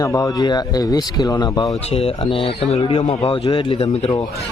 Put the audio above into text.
ભાવ જે એ 20 કિલોના ભાવ છે અને તમે વિડીયોમાં ભાવ જોઈ જ લીધા મિત્રો.